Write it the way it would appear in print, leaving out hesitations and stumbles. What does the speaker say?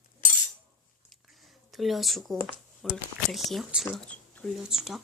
돌려주고 갈게요. 돌려주죠.